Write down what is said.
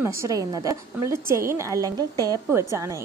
Measure ചെയ്യുന്നത് നമ്മളൊരു chain അല്ലെങ്കിൽ ടേപ്പ് വെച്ചാണ്.